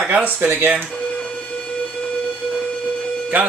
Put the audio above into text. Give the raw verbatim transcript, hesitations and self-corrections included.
I gotta spin again. Gotta